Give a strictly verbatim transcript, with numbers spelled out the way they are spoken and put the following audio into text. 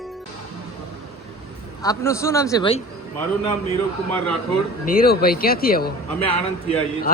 આપનું શું નામ છે ભાઈ? મારું નામ નીરવ કુમાર રાઠોડ. નીરવભાઈ, ક્યાંથી આવો? અમે આણંદથી આવીએ.